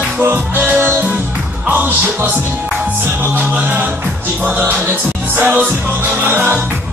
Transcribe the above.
Ange Passé, c'est mon camarade. Demande à Alexis, c'est aussi mon camarade.